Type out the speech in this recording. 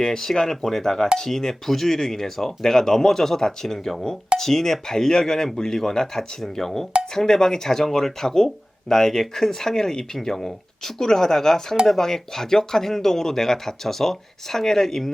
시간을 보내다가 지인의 부주의로 인해서 내가 넘어져서 다치는 경우, 지인의 반려견에 물리거나 다치는 경우, 상대방이 자전거를 타고 나에게 큰 상해를 입힌 경우, 축구를 하다가 상대방의 과격한 행동으로 내가 다쳐서 상해를 입는